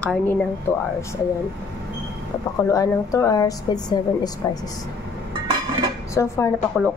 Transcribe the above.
Karne ng 2 hours. Ayan. Papakuluan ng 2 hours with 7 spices. So far, napakulo.